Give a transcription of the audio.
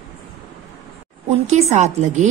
उनके साथ लगे।